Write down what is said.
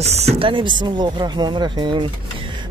Qani, bismillahir rohmanir rohim.